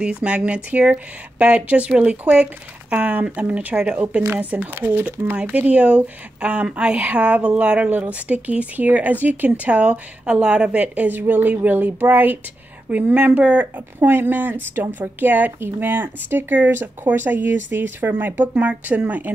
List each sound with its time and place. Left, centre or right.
0.0 s speech: centre
4.6 s speech: right
5.4 s speech: right
13.9 s speech: right